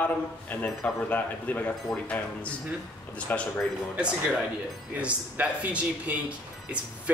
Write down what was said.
Bottom, and then cover that. I believe I got 40 pounds of the special gravy going. That's a good idea, because that Fiji pink, it's